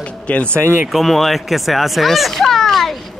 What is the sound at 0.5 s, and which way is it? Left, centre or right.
Speech, right.